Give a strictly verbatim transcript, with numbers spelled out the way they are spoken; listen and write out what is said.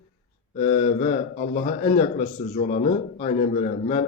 Ee, ve Allah'a en yaklaştırıcı olanı aynen böyle. Men.